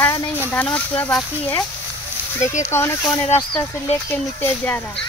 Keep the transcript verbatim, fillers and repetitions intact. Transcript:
नहीं है, धानवा पूरा बाकी है। देखिए कौने कौने रास्ता से लेके नीचे जा रहा है।